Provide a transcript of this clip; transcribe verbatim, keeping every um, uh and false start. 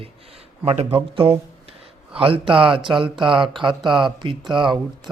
માટે ભક્તો હાલતા ચાલતા, ખાતા પીતા, ઉઠતા.